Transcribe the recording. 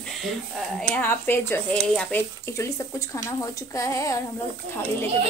यहाँ पे जो है, यहाँ पे एक्चुअली सब कुछ खाना हो चुका है और हम लोग थाली लेके।